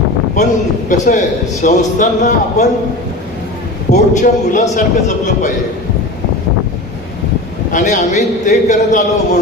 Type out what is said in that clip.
पण कसं आहे, संस्थांना आपण पोटच्या मुलासारखं जपलं पाहिजे आणि आम्ही ते करत आलो.